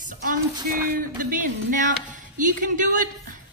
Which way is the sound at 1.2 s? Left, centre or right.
Right.